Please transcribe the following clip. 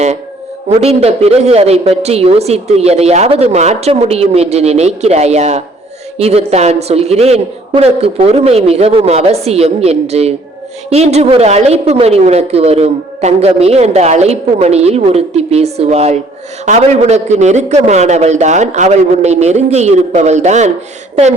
முடிந்த பிறகு அதை பற்றி யோசித்து எதையாவது மாற்ற முடியும் என்று நினைக்கிறாயா? இதுதான் சொல்கிறேன், உனக்கு பொறுமை மிகவும் அவசியம் என்று. இன்று ஒரு அழைப்பு மணி உனக்கு வரும் தங்கமே. அந்த அழைப்பு மணியில் ஒருத்தி பேசுவாள். அவள் உனக்கு நெருக்கமானவள்தான். அவள் உன்னை நெருங்க இருப்பவள்தான். தன்